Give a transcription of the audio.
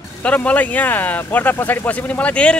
तर मलाई यहाँ पर्दा पछाडि बसे पनि मलाई धेरै।